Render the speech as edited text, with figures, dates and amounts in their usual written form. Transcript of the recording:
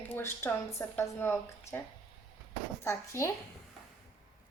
Błyszczące paznokcie. O taki.